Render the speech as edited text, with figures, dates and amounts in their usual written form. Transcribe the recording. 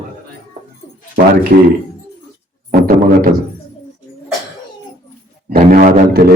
వారికి మొట్టమొదట ధన్యవాదాలు.